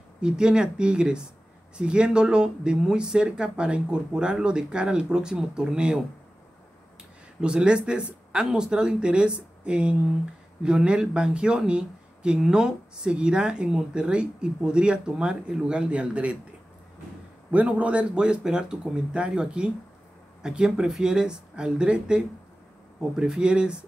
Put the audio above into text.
Y tiene a Tigres siguiéndolo de muy cerca para incorporarlo de cara al próximo torneo. Los celestes han mostrado interés en Lionel Vangioni, quien no seguirá en Monterrey y podría tomar el lugar de Aldrete. Bueno, brothers, voy a esperar tu comentario aquí. ¿A quién prefieres, Aldrete o prefieres